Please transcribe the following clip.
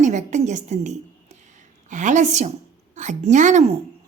వ్యక్తం చేస్తుంది. ఆలస్యం, అజ్ఞానము.